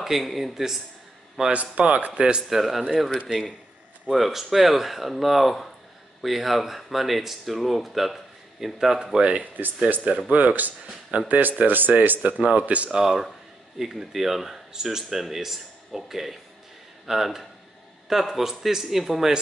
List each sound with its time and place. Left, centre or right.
0.0 s speech: centre
1.5 s speech: right
2.1 s speech: right
2.5 s speech: centre
4.1 s speech: centre
9.0 s speech: right
9.3 s speech: right
12.9 s speech: centre